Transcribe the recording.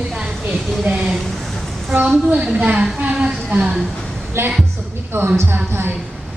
การเขตดินแดง พร้อมด้วยบรรดาข้าราชการ และประสบนิกรชาวไทย